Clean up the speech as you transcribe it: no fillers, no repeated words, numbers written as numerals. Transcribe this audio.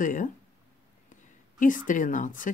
из 13.